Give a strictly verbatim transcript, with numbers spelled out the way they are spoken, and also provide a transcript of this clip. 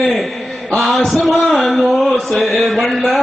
आसमानों से बढ़ना।